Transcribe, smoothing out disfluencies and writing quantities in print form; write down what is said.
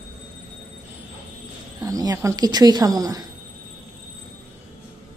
আমি এখন কিছুই খাবো না।